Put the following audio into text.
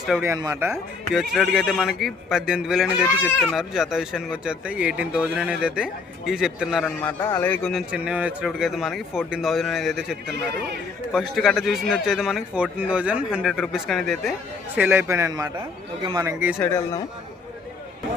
వచ్చేటప్పుడు అనమాట. ఇవి వచ్చేటప్పటికి అయితే మనకి 18,000 అనేది అయితే చెప్తున్నారు. జత విషయానికి వచ్చేస్తే 18,000 అనేది అయితే ఇవి చెప్తున్నారు అనమాట. అలాగే కొంచెం చిన్నవి వచ్చేటప్పటికి అయితే మనకి 14,000 అనేది అయితే చెప్తున్నారు. ఫస్ట్ కట్ట చూసింది వచ్చేది మనకి 14,100 రూపీస్కి అనేది అయితే సేల్ అయిపోయినాయి అనమాట. ఓకే, మనం ఇంకా ఈ సైడ్ వెళ్దాం.